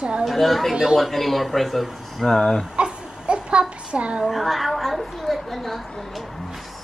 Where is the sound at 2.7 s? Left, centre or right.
Right.